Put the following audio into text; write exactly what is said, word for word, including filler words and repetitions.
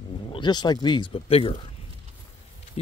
Just like these, but bigger.